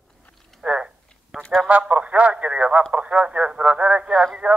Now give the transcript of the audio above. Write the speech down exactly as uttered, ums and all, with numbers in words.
اه که من پرسیار کریه من پرسیار کریه برادره که ابی.